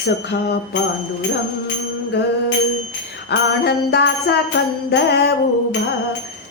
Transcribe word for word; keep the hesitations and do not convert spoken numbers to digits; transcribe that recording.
सखा पांडुरंग, आनंदाचा कंद उभा.